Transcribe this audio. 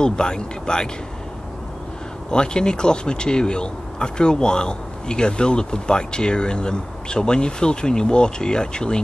Millbank bag. Like any cloth material, after a while you get a build-up of bacteria in them, so when you're filtering your water you actually